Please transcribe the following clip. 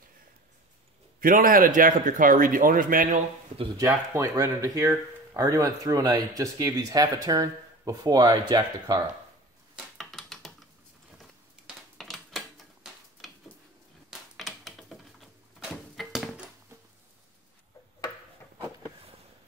If you don't know how to jack up your car, read the owner's manual, but there's a jack point right under here. I already went through and I just gave these half a turn before I jacked the car up.